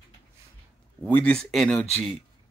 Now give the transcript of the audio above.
With this energy.